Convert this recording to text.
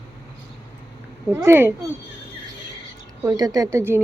করতে ওইটাতে একটা জিনিস।